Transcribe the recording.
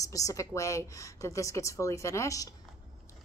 Specific way that this gets fully finished.